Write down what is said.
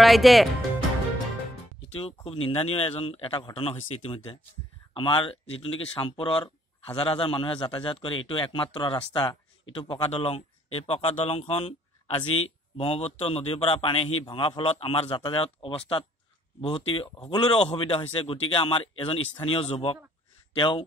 De. এইটো খুব নিন্দনীয় এটা ঘটনা হৈছে। ইতিমধ্যে আমাৰ যিটো নেকি শ্যামপুৰৰ হাজাৰ হাজাৰ মানুহে যাতায়াত কৰে, এইটো একমাত্ৰ ৰাস্তা, এইটো পকা দলং। এই পকা দলংখন আজি ব্ৰহ্মপুত্ৰ নদীৰ পৰা পানী আহি ভঙাৰ ফলত আমাৰ যাতায়াত অৱস্থাত বহুতেই সকলোৰে অসুবিধা হৈছে। গতিকে আমাৰ এজন স্থানীয় যুৱক, তেওঁ।